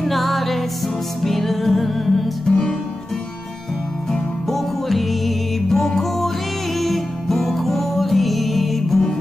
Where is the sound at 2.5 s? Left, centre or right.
Centre.